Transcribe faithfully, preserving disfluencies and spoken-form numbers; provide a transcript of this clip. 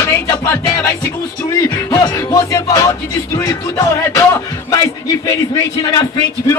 A plateia vai se construir. Você falou que destruir tudo ao redor, mas infelizmente na minha frente virou.